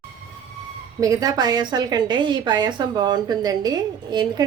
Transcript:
మిగతా పాయాసాల కంటే ఈ పాయాసం బాగుంటుందండి. ఎందుకంటే